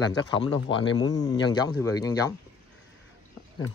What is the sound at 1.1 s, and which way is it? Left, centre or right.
Speech, centre.